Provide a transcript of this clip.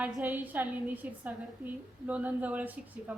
माझी आई शालिनी क्षीरसागर, ती लोणंदजवळ शिक्षिका.